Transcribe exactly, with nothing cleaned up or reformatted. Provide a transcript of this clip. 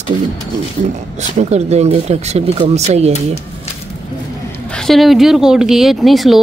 इसमें कर देंगे, टेक्सचर भी कम सा ही है ये। चलो, वीडियो रिकॉर्ड की है, इतनी स्लो।